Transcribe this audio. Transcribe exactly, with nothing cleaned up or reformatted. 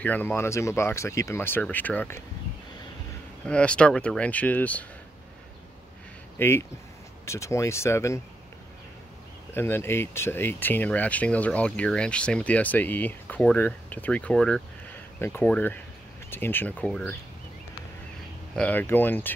Here on the Montezuma box I keep in my service truck. Uh, start with the wrenches, eight to twenty-seven, and then eight to eighteen in ratcheting. Those are all gear wrench. Same with the S A E, quarter to three quarter, then quarter to inch and a quarter. Uh, going to